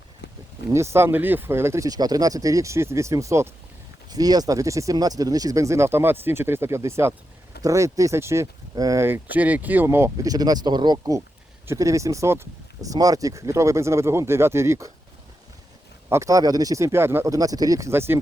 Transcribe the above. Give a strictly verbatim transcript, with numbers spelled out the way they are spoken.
Nissan Leaf, електричка, тринадцятий рік, шість тисяч вісімсот. Fiesta дві тисячі сімнадцятий, один і шість бензин, автомат, сім тисяч чотириста п'ятдесят. три тисячі е, Chery Quimo дві тисячі одинадцятого року. чотири тисячі вісімсот Смартік, літровий бензиновий двигун, дев'ятий рік. Октавія один і шість сім п'ять, одинадцятий рік за сім.